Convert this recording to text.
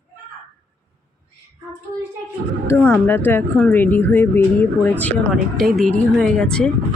তো আমরা তো এখন রেডি হয়ে বেরিয়ে পড়েছি, আর অনেকটাই দেরি হয়ে গেছে।